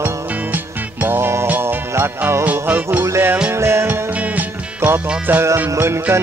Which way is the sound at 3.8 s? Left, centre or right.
Right.